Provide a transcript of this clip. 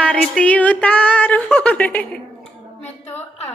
आरती उतारूं रे। मैं तो।